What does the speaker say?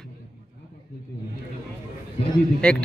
एक।